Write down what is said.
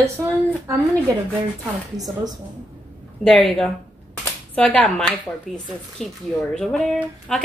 This one, I'm gonna get a very tiny piece of this one. There you go. So I got my 4 pieces. Keep yours over there. Okay.